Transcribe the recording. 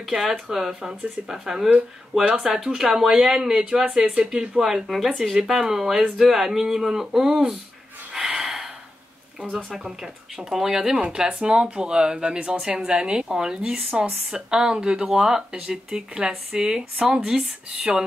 4, enfin tu sais, c'est pas fameux. Ou alors ça touche la moyenne, mais tu vois, c'est pile poil. Donc là, si j'ai pas mon S2 à minimum 11... 11h54. Je suis en train de regarder mon classement pour mes anciennes années. En licence 1 de droit, j'étais classée 110 sur